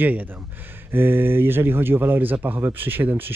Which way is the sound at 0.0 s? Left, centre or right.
Right.